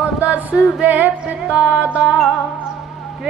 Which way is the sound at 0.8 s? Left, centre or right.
Right.